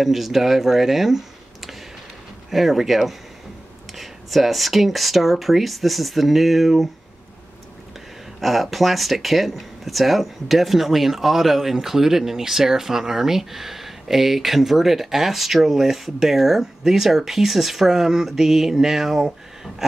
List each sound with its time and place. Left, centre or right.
0.0 s speech: centre
2.5 s speech: centre
8.4 s speech: centre